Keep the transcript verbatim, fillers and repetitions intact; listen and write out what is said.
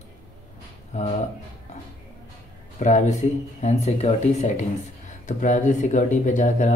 Privacy and security settings. तो privacy security पे जाकर।